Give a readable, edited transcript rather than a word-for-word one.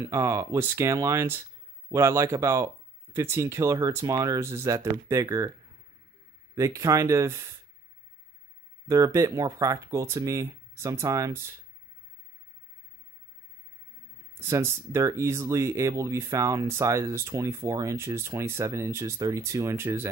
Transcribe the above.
With scanlines, what I like about 15 kilohertz monitors is that they're bigger. They're a bit more practical to me sometimes, since they're easily able to be found in sizes 24 inches, 27 inches, 32 inches,